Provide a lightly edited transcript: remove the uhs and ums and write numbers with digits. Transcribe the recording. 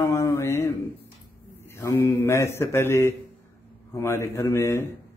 मैं इससे पहले हमारे घर में।